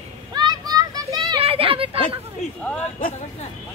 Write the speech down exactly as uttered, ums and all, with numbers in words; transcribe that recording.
ওই বল। আমি।